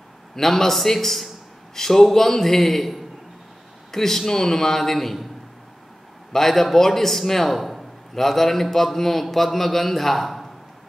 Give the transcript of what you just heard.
Number 6, Saugandhe Krishna Unmadini. By the body smell, Radharani Padma Gandha.